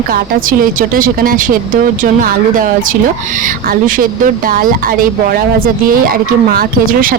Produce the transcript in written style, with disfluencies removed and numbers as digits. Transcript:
কাটা ছিল এঁচোড়টা, সেখানে সেদ্ধর জন্য আলু দেওয়া ছিল। আলু সেদ্ধ, ডাল আর এই বড়া ভাজা দিয়েই আর কি মা খেয়েছিল।